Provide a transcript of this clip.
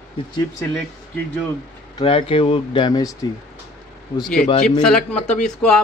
ये chip select की जो ट्रैक है वो डैमेज थी, उसके बाद में चिप सेलेक्ट मतलब इसको आप।